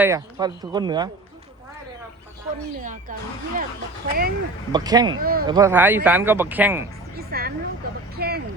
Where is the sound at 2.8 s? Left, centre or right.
Right.